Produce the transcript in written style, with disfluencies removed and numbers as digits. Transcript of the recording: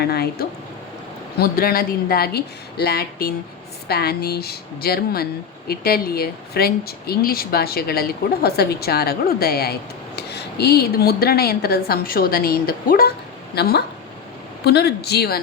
ಆಯಿತು. ಮುದ್ರಣದಿಂದಾಗಿ Latin, Spanish, German, ಇಟಲಿಯ, French, English ಭಾಷೆಗಳಲ್ಲಿ ಕೂಡ ಹೊಸ ವಿಚಾರಗಳು ಉದಯ ಆಯಿತು. ಇದು ಮುದ್ರಣ ಯಂತ್ರದ ಸಂಶೋಧನೆಯಿಂದ ಕೂಡ ನಮ್ಮ ಪುನರುಜ್ಜೀವನ.